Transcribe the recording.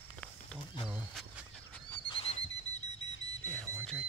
Don't know. Yeah, one's right.